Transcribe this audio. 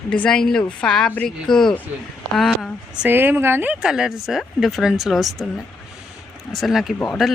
డిజైన్లు, fabric same కానీ colours డిఫరెన్స్లో వస్తున్నాయి. అసలు నాకు ఈ బార్డర్.